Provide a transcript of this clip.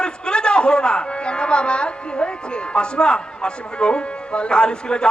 স্কুলে যাওয়া হলো না। কেন বাবা, কি হয়েছে? মাসিমা, মাসিমা গো, কাল স্কুলে।